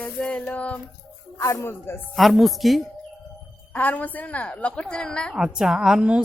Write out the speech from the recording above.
আরমুজ গাছ। আরমুজ কি? আরমুজ চেনেন না? লকট চেনেন না? আচ্ছা, আরমুজ।